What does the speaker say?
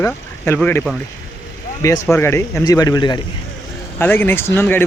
Yelburga depot ನೋಡಿ. BS4 ಗಾಡಿ, MG body build ಗಾಡಿ. ಅದಾಗಿ ನೆಕ್ಸ್ಟ್ ಇನ್ನೊಂದು ಗಾಡಿ.